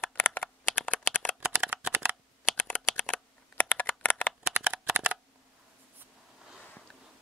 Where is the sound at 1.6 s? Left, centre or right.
Right.